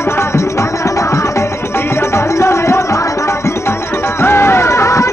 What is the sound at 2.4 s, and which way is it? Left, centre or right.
Music, left.